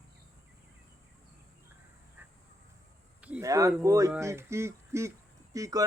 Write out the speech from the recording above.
কি করবো এখন কই কি ভাই? কি কি কি?